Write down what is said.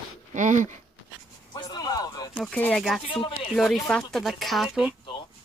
Ok ragazzi, l'ho rifatta da capo.